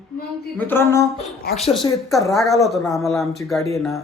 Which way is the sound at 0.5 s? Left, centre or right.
Centre.